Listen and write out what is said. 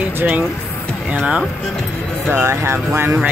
Drinks, you know. So I have one right.